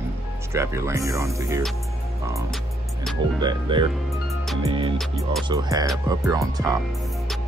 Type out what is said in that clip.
Strap your lanyard onto here and hold that there. And then you also have up here on top.